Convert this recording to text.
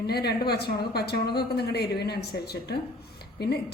പിന്നെ 2 പച്ചമുളകൊക്കെ നിങ്ങളുടെ എരിവിനനുസരിച്ചിട്ട്. പിന്നെ